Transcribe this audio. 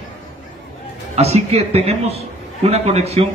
Así que tenemos una conexión.